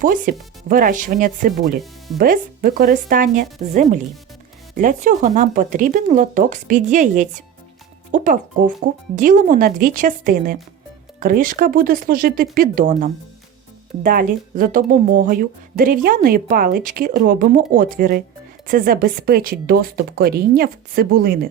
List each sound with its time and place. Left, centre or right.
0.0 s speech: right